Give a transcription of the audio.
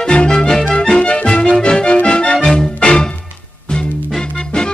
(no speech)